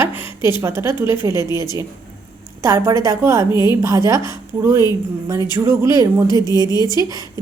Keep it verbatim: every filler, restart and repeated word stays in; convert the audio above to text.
তেজপাতাটা তুলে ফেলে দিয়েছি। তারপরে দেখো আমি এই ভাজা পুরো এই মানে ঝুড়োগুলো এর মধ্যে দিয়ে দিয়েছি।